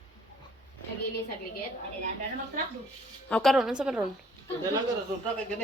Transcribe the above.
Nag-ilis nagligid. Ay, nanda na mag-truck do. Aw karon unsa man ron? Dala ka resulta kay gani.